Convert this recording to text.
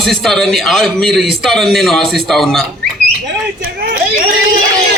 ఆశిస్తారని, మీరు ఇస్తారని నేను ఆశిస్తా ఉన్నా.